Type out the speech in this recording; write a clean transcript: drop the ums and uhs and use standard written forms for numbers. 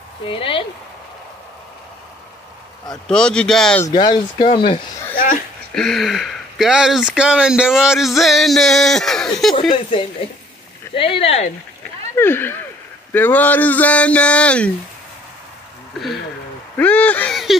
Jaden? I told you guys, God is coming. God is coming. The world is ending. The world is ending. Jaden! The world is ending.